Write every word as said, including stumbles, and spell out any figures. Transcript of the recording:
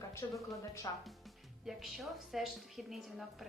Чи викладача. Якщо все ж вхідний дзвінок.